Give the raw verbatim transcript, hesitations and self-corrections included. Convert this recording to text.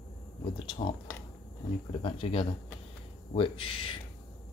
with the top when you put it back together, which